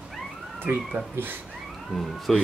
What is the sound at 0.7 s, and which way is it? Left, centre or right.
Speech, right.